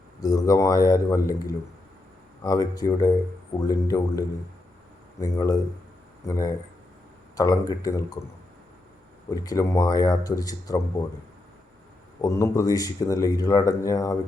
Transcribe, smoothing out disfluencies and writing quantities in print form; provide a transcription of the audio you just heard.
ദീർഘമായാലും അല്ലെങ്കിലും ആ വ്യക്തിയുടെ ഉള്ളിൻ്റെ ഉള്ളിൽ നിങ്ങൾ ഇങ്ങനെ തളം കെട്ടി നിൽക്കുന്നു, ഒരിക്കലും മായാത്തൊരു ചിത്രം പോലെ. ഒന്നും പ്രതീക്ഷിക്കുന്നില്ല. ഇരുളടഞ്ഞ ആ.